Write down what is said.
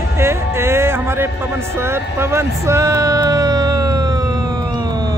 ए हमारे पवन सर, पवन सर।